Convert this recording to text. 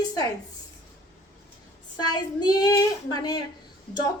Size নিয়ে মানে যত।